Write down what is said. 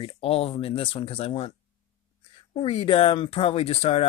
Read all of them in this one because I want... We'll read, probably just start